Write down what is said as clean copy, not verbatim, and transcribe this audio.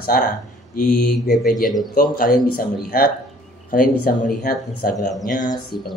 Penasaran, di guepedia.com kalian bisa melihat Instagramnya si penulis.